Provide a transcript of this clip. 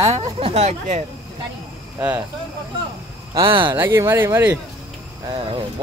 Okey. Ha. Ha, lagi mari, mari. Ha, oh.